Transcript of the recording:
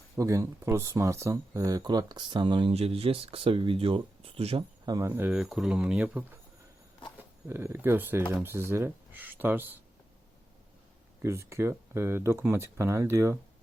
Bugün ProSmart'ın kulaklık standını inceleyeceğiz. Kısa bir video tutacağım. Hemen kurulumunu yapıp göstereceğim sizlere. Şu tarz gözüküyor. Dokunmatik panel diyor.